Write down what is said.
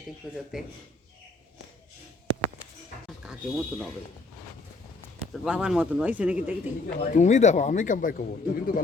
পুজোতে। কাকে মতন হবে? তোর বাবার মতন হয়েছে নাকি দেখি। তুমি দেখো, আমি কাম্পাই কব, তুমি কিন্তু।